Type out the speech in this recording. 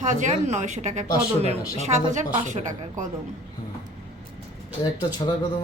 900 টাকা কদমের মধ্যে, 7500 টাকা কদম। হ্যাঁ, একটা ছড়া কদম।